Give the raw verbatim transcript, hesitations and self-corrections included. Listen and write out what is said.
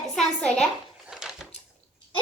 Sen söyle.